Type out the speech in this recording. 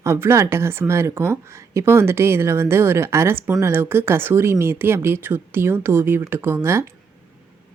அவ்வளோ அட்டகாசமாக இருக்கும். இப்போ வந்துட்டு இதில் வந்து ஒரு அரை ஸ்பூன் அளவுக்கு கசூரி மேத்தி அப்படியே சுற்றியும் தூவி விட்டுக்கோங்க.